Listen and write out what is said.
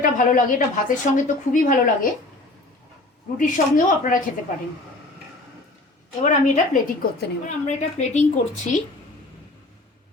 এটা ভালো লাগে, এটা ভাতের সঙ্গে তো খুবই ভালো লাগে, রুটির সঙ্গেও আপনারা খেতে পারেন। এবার আমি এটা প্লেটিং করতে নেব। আমরা এটা প্লেটিং করছি।